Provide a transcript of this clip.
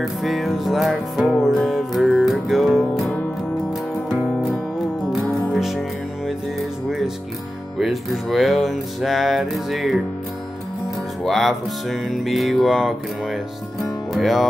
Feels like forever ago. Wishing with his whiskey, whispers well inside his ear. His wife will soon be walking west, way off.